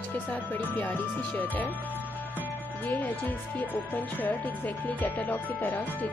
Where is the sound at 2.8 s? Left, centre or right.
Left.